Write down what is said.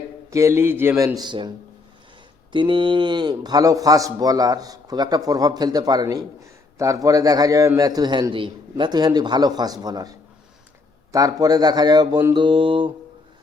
কেলি জেমেনসেন, তিনি ভালো fast bowler, খুব একটা প্রভাব ফেলতে পারেনি। তারপরে দেখা যাবে ম্যাথু হেনরি, ম্যাথু হেনরি ভালো ফাস্ট বলার। তারপরে দেখা যাবে বন্ধু।